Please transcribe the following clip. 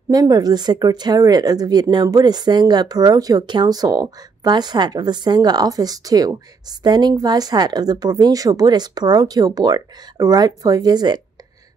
Member of the Secretariat of the Vietnam Buddhist Sangha Parochial Council, Vice Head of the Sangha Office 2, Standing Vice Head of the Provincial Buddhist Parochial Board, arrived for a visit.